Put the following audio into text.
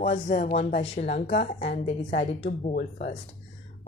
Was won by Sri Lanka and they decided to bowl first.